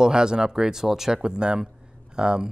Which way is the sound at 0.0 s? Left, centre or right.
Centre.